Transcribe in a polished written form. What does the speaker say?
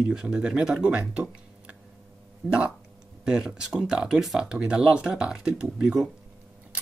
Su un determinato argomento, dà per scontato il fatto che dall'altra parte il pubblico